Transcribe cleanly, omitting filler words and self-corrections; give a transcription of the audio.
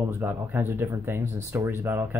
Poems about all kinds of different things and stories about all kinds.